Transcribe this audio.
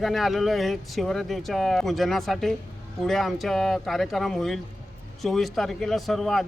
ठिकाणी आलेलो आहे शिवरादेवच्या पूजनासाठी. पुढे आमचा कार्यक्रम होईल 24 तारखेला. सर्व.